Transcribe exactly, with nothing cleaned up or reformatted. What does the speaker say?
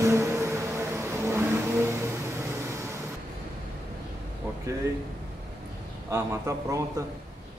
Ok, a arma tá pronta.